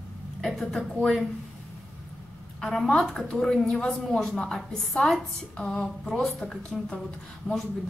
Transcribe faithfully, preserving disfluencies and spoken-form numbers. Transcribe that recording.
Это такой аромат, который невозможно описать просто каким-то вот, может быть,